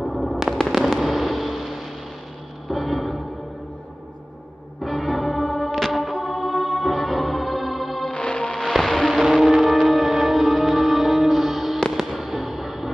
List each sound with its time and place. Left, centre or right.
0.0 s fireworks: centre
2.7 s a sound: centre
4.8 s music: centre
8.1 s music: left
8.5 s music: centre
9.2 s music: centre